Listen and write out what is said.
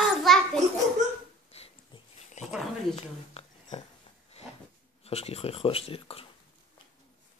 خوشکی خۆی خۆش دەوێ کوڕ.